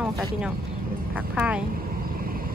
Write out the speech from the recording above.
ค่ะพี่น้อง ผักพาย